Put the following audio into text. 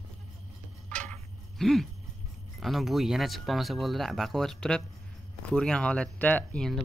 Ana bu yana chiqib qolmasa bo'ldi-da, baqib o'tib turib ko'rgan holatda endi.